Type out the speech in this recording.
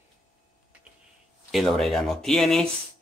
El orégano tienes.